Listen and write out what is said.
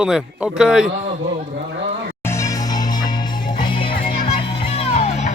Okej.